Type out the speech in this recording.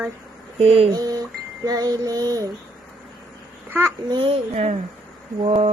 เอ ลอเอเล ทะเล ว.